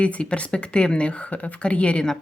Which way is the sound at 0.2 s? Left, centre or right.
Left.